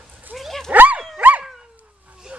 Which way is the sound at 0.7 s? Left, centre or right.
Right.